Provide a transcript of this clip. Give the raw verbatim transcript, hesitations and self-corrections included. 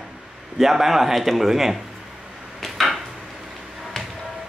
Giá bán là hai trăm rưỡi ngàn.